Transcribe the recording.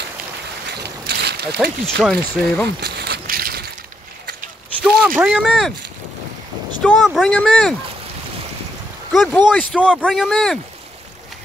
I think he's trying to save him. Storm, bring him in! Storm, bring him in! Good boy, Storm, bring him in!